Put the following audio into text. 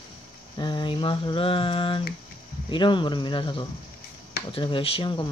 네, 이 마술은 이름은 모릅니다. 저도 어쨌든 그냥 쉬운 것만.